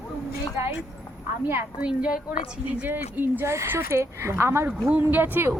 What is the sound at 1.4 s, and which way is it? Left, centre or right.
Speech, right.